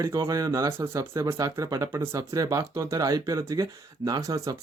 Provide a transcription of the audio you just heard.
ಹೋಗೋಣ. 4000 ಸಬ್ಸ್ಕ್ರೈಬರ್ಸ್ ಆಗ್ತಾರೆ. ಪಟ ಪಟ ಸಬ್ಸ್ಕ್ರೈಬ್ ಆಗ್ತು ಅಂತಾರೆ. IPL ಹೊತ್ತಿಗೆ 4000.